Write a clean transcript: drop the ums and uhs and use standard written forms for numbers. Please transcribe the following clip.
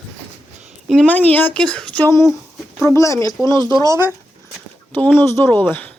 І немає ніяких в цьому проблем. Як воно здорове, то воно здорове.